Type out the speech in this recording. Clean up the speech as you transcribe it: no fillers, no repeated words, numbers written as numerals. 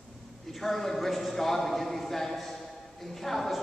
Eternal and gracious God, we give you thanks in countless